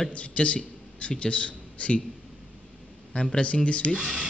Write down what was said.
Switches. See, I am pressing the switch.